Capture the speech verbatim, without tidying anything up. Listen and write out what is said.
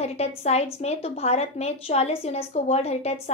Heritage sites में तो भारत में चालीस UNESCO world heritage.